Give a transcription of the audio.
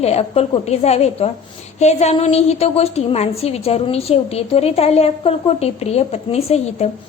अक्कलकोटी जावे तो. हे जाणून ही तो गोष्टी मानसी विचारुनी शेवटी त्वरित आले अक्कलकोटी प्रिय पत्नी सहित.